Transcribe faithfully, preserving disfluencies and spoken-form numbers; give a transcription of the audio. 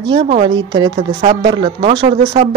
مواليد تلاتة ديسمبر ل اتناشر ديسمبر.